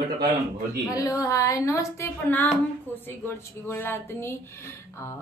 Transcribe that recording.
तो कहलन भौजी। हेलो, हाय, नमस्ते, प्रणाम। खुशी गोड़ छी गोड़ लागतनी।